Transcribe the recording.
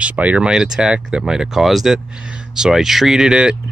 Spider mite attack that might have caused it. So I treated it.